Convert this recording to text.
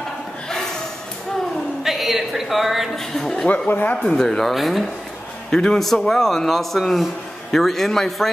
I ate it pretty hard. What happened there, darling? You're doing so well, and all of a sudden you were in my frame.